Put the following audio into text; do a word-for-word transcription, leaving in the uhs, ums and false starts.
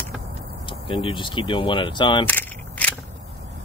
Gonna do just keep doing one at a time.